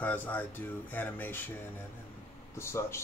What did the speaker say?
I do animation and the such.